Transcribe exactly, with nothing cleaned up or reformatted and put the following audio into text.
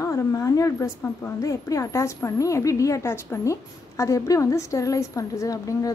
ஒரு manual breast பம்பை வந்து எப்படி அட்டாச் பண்ணி, எப்படி டீஅட்டாச் பண்ணி, அதை எப்படி வந்து ஸ்டெரிலைஸ் பண்ணுறது அப்படிங்கிறது.